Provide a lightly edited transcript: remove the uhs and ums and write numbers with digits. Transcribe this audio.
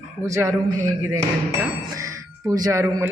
ಪೂಜಾ room ಹೇಗಿದೆ ಅಂತ. ಪೂಜಾ ರೂಮಲ್ಲಿ.